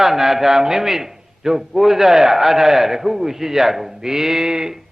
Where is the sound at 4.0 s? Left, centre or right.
Centre.